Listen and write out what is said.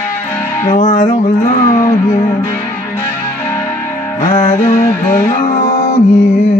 No, I don't belong here. I don't belong here.